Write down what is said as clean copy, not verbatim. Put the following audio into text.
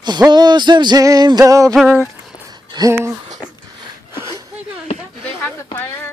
Footsteps in the Do they have the fire?